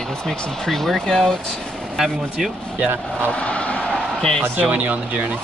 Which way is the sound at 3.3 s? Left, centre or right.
Left.